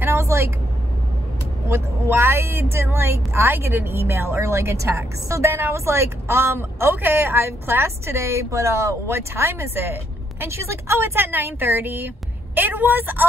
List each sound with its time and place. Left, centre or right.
0.0 s vehicle: right
1.7 s a woman's voice: right
4.4 s a woman's voice: right